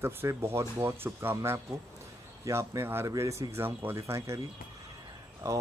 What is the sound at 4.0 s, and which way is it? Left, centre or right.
Speech, right.